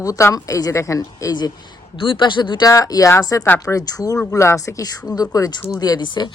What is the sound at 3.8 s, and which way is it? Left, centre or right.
Speech, left.